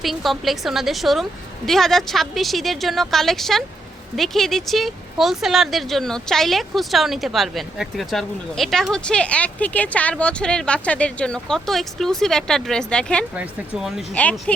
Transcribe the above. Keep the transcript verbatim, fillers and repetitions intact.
Shopping complex ওনাদের showroom. দুই হাজার ছাব্বিশ ঈদের জন্য কালেকশন দেখিয়ে দিচ্ছি হোলসেলারদের জন্য, চাইলে খুচরাও নিতে পারবেন। এক থেকে চার গুণের। এটা হচ্ছে এক থেকে চার বছরের বাচ্চাদের জন্য। কত এক্সক্লুসিভ একটা ড্রেস দেখেন। প্রাইস থাকছে অনলি এক থেকে।